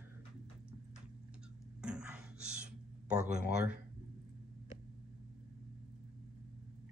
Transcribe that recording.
Sparkling water.